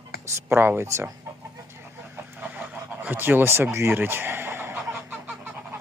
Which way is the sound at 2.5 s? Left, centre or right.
Right.